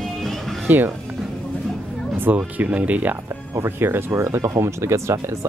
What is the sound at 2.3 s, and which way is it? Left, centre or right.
Speech, right.